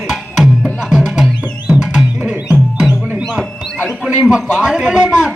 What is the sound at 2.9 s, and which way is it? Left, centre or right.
Music, centre.